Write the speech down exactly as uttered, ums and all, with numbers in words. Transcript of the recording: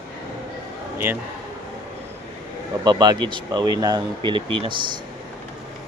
Ayan. Pababaggage pauwi ng Pilipinas.